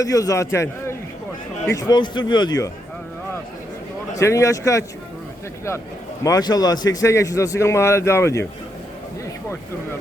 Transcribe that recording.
Diyor zaten. Hiç boş durmuyor diyor. Senin yaş kaç? 80. Maşallah 80 yaşındasın ama hala devam ediyor. Hiç boş durmuyor.